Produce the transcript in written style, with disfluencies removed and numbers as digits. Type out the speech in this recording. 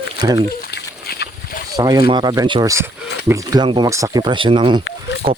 Ayan. Sa ngayon mga ka-adventures, biglang bumagsak yung presyo ng